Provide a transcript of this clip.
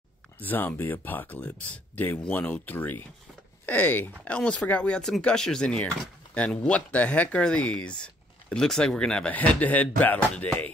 Zombie Apocalypse, day 103. Hey, I almost forgot we had some Gushers in here. And what the heck are these? It looks like we're gonna have a head-to-head battle today.